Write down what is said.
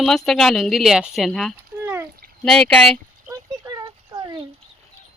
मस्त घालून दिली असते ना. नाही काय?